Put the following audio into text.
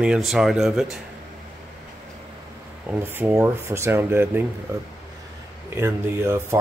The inside of it on the floor for sound deadening up in the